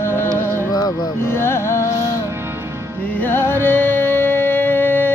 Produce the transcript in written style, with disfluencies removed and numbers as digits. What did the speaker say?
वाह वाह वाह। या रे।